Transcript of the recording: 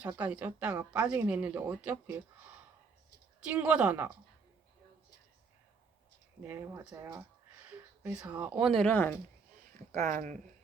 4까지 쪘다가 빠지긴 했는데 어차피 찐 거잖아. 네, 맞아요. 그래서 오늘은 약간